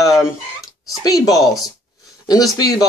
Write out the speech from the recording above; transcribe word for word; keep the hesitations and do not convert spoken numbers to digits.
Um, speed balls. And the speed balls.